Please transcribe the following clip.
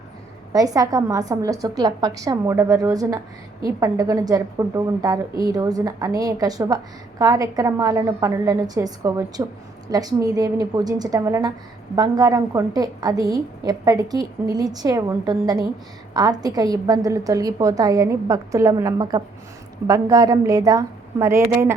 వైశాఖ మాసంలో శుక్లపక్ష మూడవ రోజున ఈ పండుగను జరుపుకుంటూ ఉంటారు. ఈ రోజున అనేక శుభ కార్యక్రమాలను, పనులను చేసుకోవచ్చు. లక్ష్మీదేవిని పూజించటం వలన బంగారం కొంటే అది ఎప్పటికీ నిలిచే ఉంటుందని, ఆర్థిక ఇబ్బందులు తొలగిపోతాయని భక్తుల నమ్మకం. బంగారం లేదా మరేదైనా.